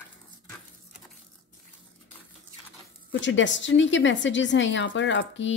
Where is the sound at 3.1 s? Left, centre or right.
Left.